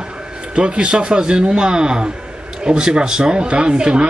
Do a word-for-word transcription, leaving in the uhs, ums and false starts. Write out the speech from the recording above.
Tô aqui só fazendo uma observação, tá? Não tem nada.